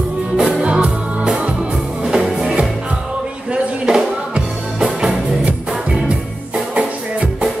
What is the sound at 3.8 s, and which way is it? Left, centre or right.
Music, centre.